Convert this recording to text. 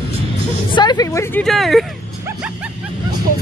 Sophie, what did you do?